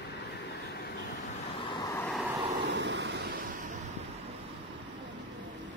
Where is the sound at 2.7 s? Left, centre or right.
Right.